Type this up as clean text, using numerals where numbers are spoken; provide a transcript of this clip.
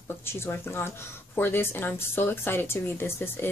Book she's working on for this, and I'm so excited to read this. This